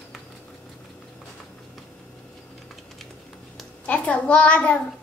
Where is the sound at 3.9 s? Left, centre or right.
Centre.